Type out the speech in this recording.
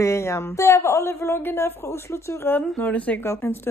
Hjem. Det var alle vloggene fra Oslo-turen. Nå er det sikkert en stund.